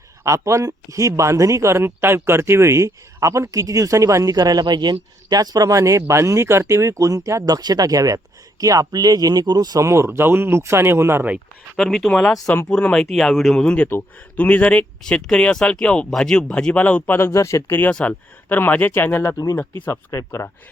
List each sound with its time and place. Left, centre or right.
0.3 s speech: right
7.4 s speech: right
9.8 s speech: right
11.8 s speech: centre
13.6 s speech: centre
13.8 s speech: left
17.2 s speech: left
18.1 s speech: left
19.9 s speech: left